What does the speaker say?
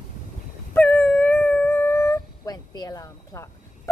Brrr, went the alarm clock.